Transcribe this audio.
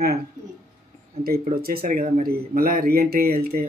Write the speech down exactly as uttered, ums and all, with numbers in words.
అంటే ఇప్పుడు వచ్చేసారు కదా, మరి మళ్ళీ రీఎంట్రీ వెళ్తే.